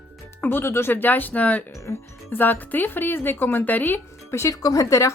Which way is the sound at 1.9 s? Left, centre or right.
Left.